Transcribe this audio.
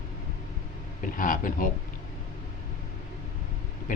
เป็น5เป็น6เป็น